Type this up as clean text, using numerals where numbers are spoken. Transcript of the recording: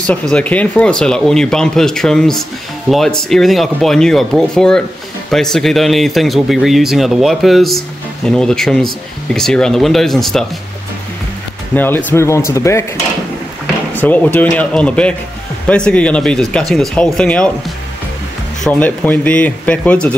Stuff as I can for it, so like all new bumpers, trims, lights, everything I could buy new I brought for it. Basically the only things we'll be reusing are the wipers and all the trims you can see around the windows and stuff. Now let's move on to the back. So what we're doing out on the back, basically going to be just gutting this whole thing out from that point there backwards.